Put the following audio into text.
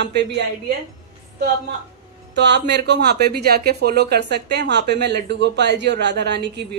पे भी आईडी है, तो आप मेरे को वहाँ पे भी जाके फॉलो कर सकते हैं। वहाँ पे मैं लड्डू गोपाल जी और राधा रानी की।